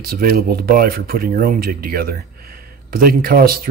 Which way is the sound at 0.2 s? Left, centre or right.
Right.